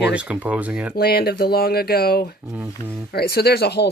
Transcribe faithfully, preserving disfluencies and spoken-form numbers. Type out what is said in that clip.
Just composing it. Land of the Long Ago. Mm-hmm. All right, so there's a whole